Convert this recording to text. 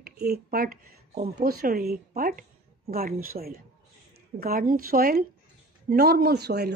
एक part compost और एक part garden soil. Garden soil normal soil.